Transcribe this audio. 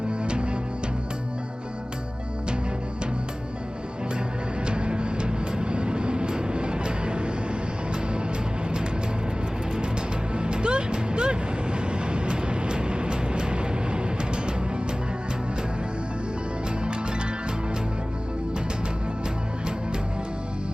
Dur, dur.